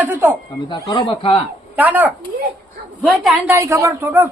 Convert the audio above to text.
છું તો. તમે તાર કરો બખાડા. તાનો જોઈ તાન તારી ખબર થોડો.